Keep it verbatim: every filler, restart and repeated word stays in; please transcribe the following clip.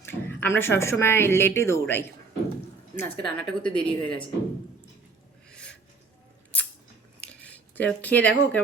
আমরা সবসময় লেটে দৌড়াই। না, আজকে রান্নাটা করতে দেরি হয়ে গেছে। খেয়ে দেখো।